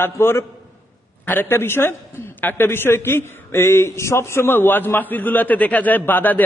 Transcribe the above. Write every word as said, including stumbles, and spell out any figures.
তারপর আরেকটা বিষয়, একটা বিষয় কি, এই সব সময় ওয়াজ মাহফিলগুলোতে দেখা যায় বাধা দেয়।